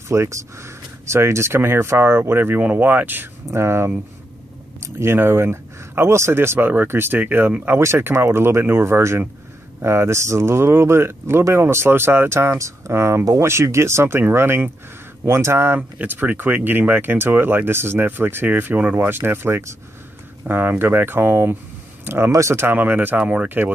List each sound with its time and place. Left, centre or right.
0.1 s speech: right
3.4 s speech: right
22.7 s speech: right